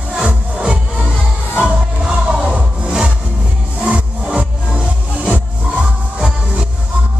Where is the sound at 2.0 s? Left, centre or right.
Centre.